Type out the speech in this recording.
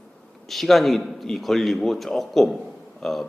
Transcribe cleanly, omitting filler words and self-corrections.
시간이 걸리고 조금.